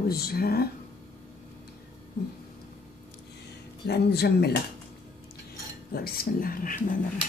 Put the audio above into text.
وجهها لنجملها. بسم الله الرحمن الرحيم.